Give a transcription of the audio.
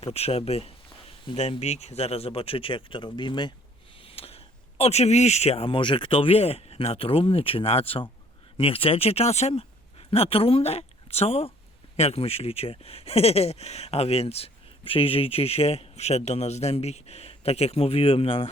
Potrzeby dębik. Zaraz zobaczycie, jak to robimy. Oczywiście, a może kto wie, na trumny czy na co? Nie chcecie czasem? Na trumnę? Co? Jak myślicie? A więc przyjrzyjcie się, wszedł do nas dębik. Tak jak mówiłem na